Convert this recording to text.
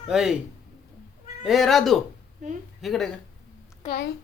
ऐ ए राधू, इकडे का? काय?